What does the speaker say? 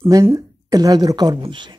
من ال hydrocarbons.